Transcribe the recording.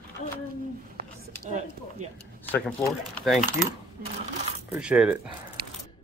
Yeah. Second floor? Thank you. Appreciate it.